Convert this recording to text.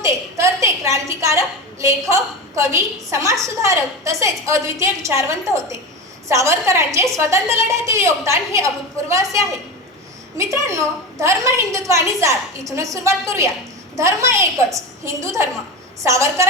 तर ते क्रांतिकारक, लेखक, कवी, समाजसुधारक तसेच अद्वितीय विचारवंत होते. सावरकरांचे स्वतंत्र लढ्यातील योगदान हे अभूतपूर्व असे आहे. मित्रांनो, धर्म, हिंदुत्व आणि जात इथूनच सुरुवात करूया. धर्म एकच, हिंदू धर्म. सावरकर.